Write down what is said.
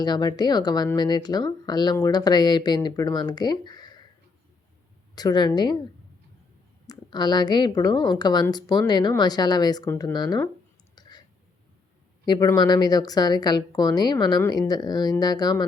కాబట్టి ఒక 1 మినిట్లో అల్లం కూడా ఫ్రై అయిపోయింది ఇప్పుడు మనకి. చూడండి. అలాగే ఇప్పుడు ఒక 1 స్పూన్ నేను మసాలా వేసుకుంటున్నాను. ఇప్పుడు మనం ఇది ఒకసారి కలుపుకొని మనం ఇందాక.